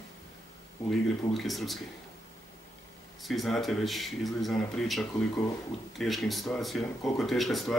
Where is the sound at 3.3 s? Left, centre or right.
Centre.